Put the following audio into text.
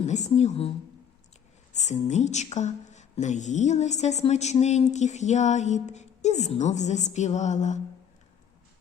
На снігу. Синичка наїлася смачненьких ягід і знов заспівала.